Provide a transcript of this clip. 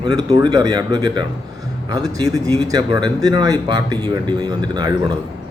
അവനൊരു തൊഴിലറിയാം, അഡ്വക്കേറ്റാണ്. അത് ചെയ്ത് ജീവിച്ചാൽ പോരാ. എന്തിനാണ് ഈ പാർട്ടിക്ക് വേണ്ടി നീ വന്നിരുന്ന് അഴുവണത്?